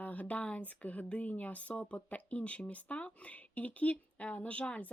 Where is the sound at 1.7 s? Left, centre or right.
Left.